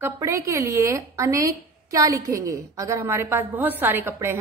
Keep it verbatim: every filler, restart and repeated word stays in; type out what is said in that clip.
कपड़े के लिए अनेक क्या लिखेंगे? अगर हमारे पास बहुत सारे कपड़े हैं।